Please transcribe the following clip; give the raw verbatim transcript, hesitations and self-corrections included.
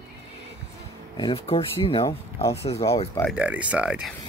And of course, you know, Elsa's always by Daddy's side.